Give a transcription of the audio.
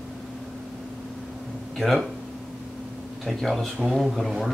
Get up, take y'all to school, go to work.